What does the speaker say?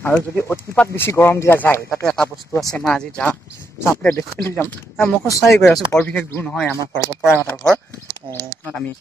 আৰু যদি অতিপাত বেছি গৰম দিয়া যায়, তাতে এটা বস্তু আছে, মই আজি যাওঁতে দেখুৱাই লৈ যাম। মই খোজকাঢ়ি গৈ আছোঁ, বৰ বিশেষ দূৰ নহয় আমাৰ ঘৰৰ পৰা পৰাগহঁতৰ ঘৰ। আমি।